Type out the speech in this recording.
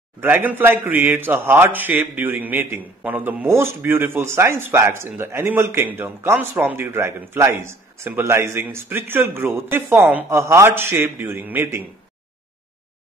Dragonfly creates a heart shape during mating. One of the most beautiful science facts in the animal kingdom comes from the dragonflies. Symbolizing spiritual growth, they form a heart shape during mating.